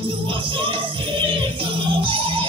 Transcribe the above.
Wash your sins away.